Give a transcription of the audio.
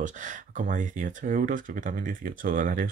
Como a 18 euros, creo que también 18 dólares.